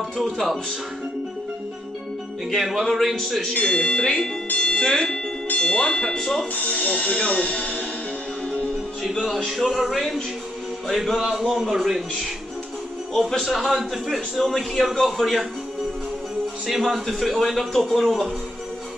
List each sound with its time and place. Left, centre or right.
0.2 s a man's voice: centre
2.6 s a man's voice: centre
3.6 s speech: centre
4.8 s a man's voice: centre
6.5 s speech: left
9.1 s a man's voice: centre
13.1 s a man's voice: centre
16.6 s a man's voice: centre